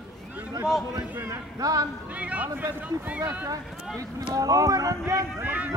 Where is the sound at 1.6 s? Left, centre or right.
Right.